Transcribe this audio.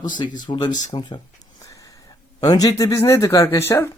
8. Burada bir sıkıntı yok. Öncelikle biz ne dedik arkadaşlar?